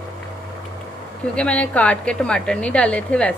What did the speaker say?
क्योंकि मैंने काट के टमाटर नहीं डाले थे, वैसे।